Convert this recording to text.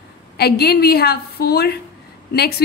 Again we have 4. Next